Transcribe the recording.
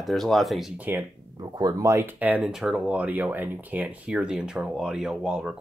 There's a lot of things you can't record mic and internal audio, and you can't hear the internal audio while recording.